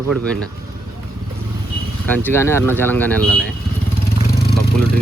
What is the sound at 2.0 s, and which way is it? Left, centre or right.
Speech, centre.